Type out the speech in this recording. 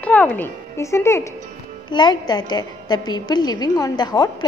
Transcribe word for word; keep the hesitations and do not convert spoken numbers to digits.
Traveling, isn't it? Like that, the people living on the hot